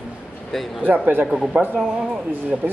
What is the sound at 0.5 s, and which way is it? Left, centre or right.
Speech, centre.